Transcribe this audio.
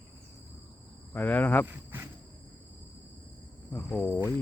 ไปแล้วนะครับ โอ้โห